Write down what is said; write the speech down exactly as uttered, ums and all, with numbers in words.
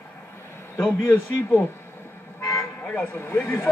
Don't be a sheeple. I got some wicked.